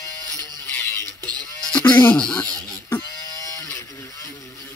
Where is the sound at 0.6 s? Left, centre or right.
Left.